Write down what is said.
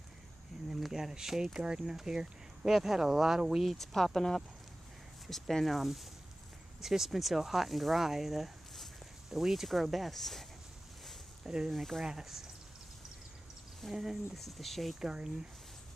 And then we got a shade garden up here. We have had a lot of weeds popping up. It's just been so hot and dry. The weeds grow best, better than the grass. And this is the shade garden.